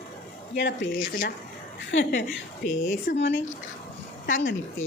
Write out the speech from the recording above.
எடா பேசுடா, பேசு மோனே, தங்க நீ.